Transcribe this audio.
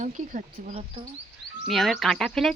কি খাচ্ছে বলো তো? মিয়াওয়ের কাঁটা ফেলে।